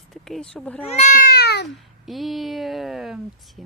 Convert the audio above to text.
Такий, щоб грати. І ці.